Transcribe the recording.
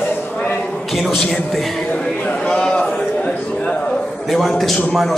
¿Quién lo siente? Levante sus manos.